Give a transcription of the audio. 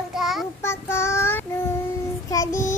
อุปกรณ์หนึ่งคดี